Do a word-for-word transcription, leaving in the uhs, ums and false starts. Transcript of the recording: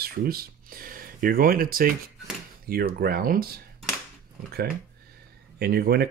Screws. You're going to take your ground, okay, and you're going to